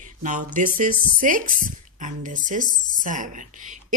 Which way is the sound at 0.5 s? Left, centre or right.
Right.